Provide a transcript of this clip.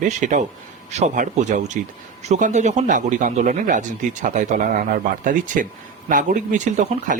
সেটাও সবার বোঝা উচিত। সুকান্ত যখন নাগরিক আন্দোলনের রাজনীতির ছাতায় তলা আনার বার্তা দিচ্ছেন, নাগরিক মিছিল তখন খালি।